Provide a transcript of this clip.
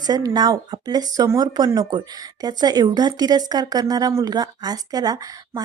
नाव आपल्या समोर पण नको. त्याचा एवढा तिरस्कार करणारा मुलगा आज त्याला.